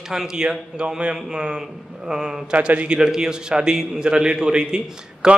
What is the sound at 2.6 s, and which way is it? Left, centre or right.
Speech, right.